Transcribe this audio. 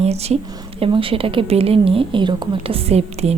নিয়েছি এবং সেটাকে বেলে নিয়ে এইরকম একটা শেপ দিয়ে।